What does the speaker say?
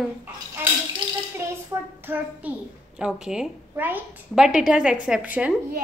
And this is the place for 30. Okay. Right? But it has exception.